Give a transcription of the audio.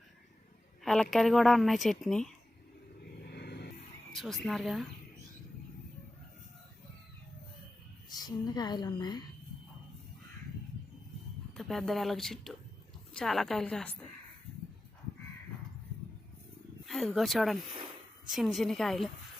వెలక్కాయలు కూడా ఉన్నాయి చట్నీ. చూస్తున్నారు కదా, చిన్న కాయలు ఉన్నాయి. ఇంత పెద్ద వెలగ చెట్టు, చాలా కాయలు కాస్తాయి. అదిగో చూడండి చిన్న చిన్న కాయలు.